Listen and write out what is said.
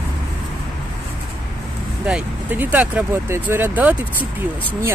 Дай. Это не так работает. Зоря отдала, ты вцепилась. Нет.